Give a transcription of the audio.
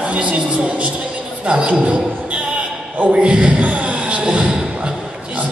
Das ist zu anstrengend. Na, du. Oh, so. Das